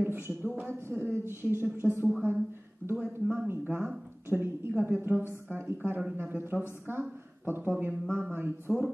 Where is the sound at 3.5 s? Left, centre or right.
Right.